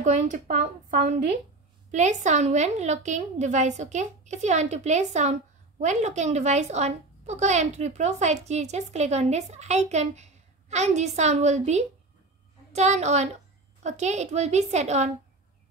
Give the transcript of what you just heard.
Going to found the play sound when locking device. Okay, if you want to play sound when locking device on Poco M3 Pro 5G, just click on this icon and the sound will be turned on. Okay, it will be set on.